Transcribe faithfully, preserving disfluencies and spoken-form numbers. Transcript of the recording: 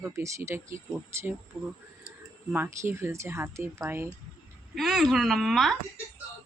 পেশিটা কি করছে, পুরো মাখিয়ে ফেলছে হাতে পায়ে। হুম, ধরুন আম্মা।